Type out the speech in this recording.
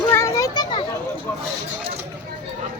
जायचं का?